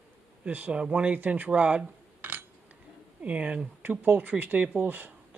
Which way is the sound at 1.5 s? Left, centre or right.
Right.